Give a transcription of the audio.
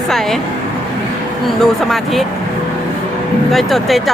ใสดูสมาธิ ใจจดใจจ่อ